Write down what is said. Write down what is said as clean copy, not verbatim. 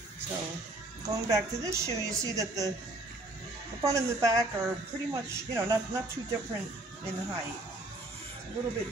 So going back to this shoe, you see that the front and the back are pretty much, you know, not too different in height. It's a little bit